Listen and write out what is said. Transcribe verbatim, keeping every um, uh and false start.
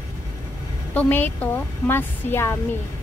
Tomato, mas yummy.